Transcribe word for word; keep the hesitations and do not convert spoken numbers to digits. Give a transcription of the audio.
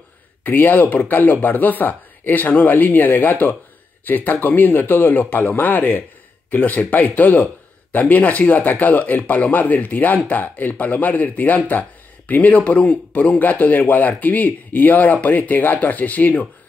Criado por Carlos Bardoza, esa nueva línea de gatos se están comiendo todos los palomares, que lo sepáis todos. También ha sido atacado el palomar del Tiranta, el palomar del Tiranta, primero por un, por un gato del Guadalquivir y ahora por este gato asesino.